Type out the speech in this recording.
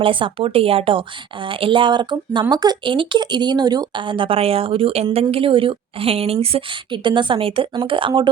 നമ്മളെ സപ്പോർട്ട് ചെയ്യുക കേട്ടോ. എല്ലാവർക്കും എനിക്ക് ഇതിൽ നിന്നൊരു എന്താ പറയുക, ഒരു എന്തെങ്കിലും ഒരു ഏണിങ്സ് കിട്ടുന്ന സമയത്ത് നമുക്ക് അങ്ങോട്ടും.